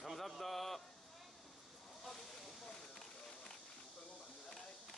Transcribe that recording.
감사합니다.